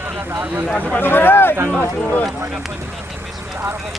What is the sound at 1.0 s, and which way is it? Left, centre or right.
Speech, left.